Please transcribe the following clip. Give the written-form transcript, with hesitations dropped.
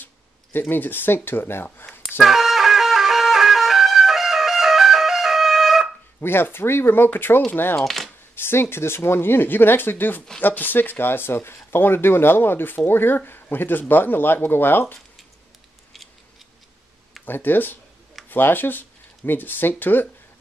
It means it's synced to it now. So we have 3 remote controls now synced to this one unit. You can actually do up to 6, guys. So if I want to do another one, I'll do 4 here. We'll hit this button, the light will go out. I hit this, flashes, it means it's synced to it.